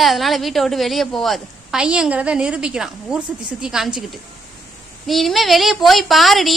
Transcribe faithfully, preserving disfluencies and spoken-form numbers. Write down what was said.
அதனால வீட்டை விட்டு வெளியே போவாது. பையங்கிறத நிரூபிக்கிறான் ஊர் சுத்தி சுத்தி காமிச்சுக்கிட்டு. நீ இனிமே வெளியே போய் பாருடி.